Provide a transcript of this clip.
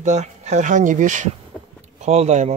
Herhangi bir kol dayama.